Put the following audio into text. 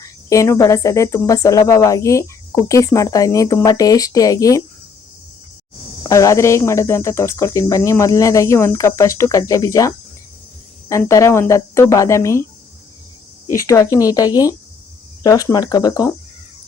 ಏನು ಬಳಸದೆ ತುಂಬ ಸುಲಭವಾಗಿ ಕುಕ್ಕೀಸ್ ಮಾಡ್ತಾಯಿದ್ದೀನಿ, ತುಂಬ ಟೇಸ್ಟಿಯಾಗಿ. ಹಾಗಾದರೆ ಹೇಗೆ ಮಾಡೋದು ಅಂತ ತೋರಿಸ್ಕೊಡ್ತೀನಿ ಬನ್ನಿ. ಮೊದಲನೇದಾಗಿ ಒಂದು ಕಪ್ಪಷ್ಟು ಕಡಲೆ ಬೀಜ, ನಂತರ ಒಂದು 10 ಬಾದಾಮಿ, ಇಷ್ಟು ಹಾಕಿ ನೀಟಾಗಿ ರೋಸ್ಟ್ ಮಾಡ್ಕೋಬೇಕು.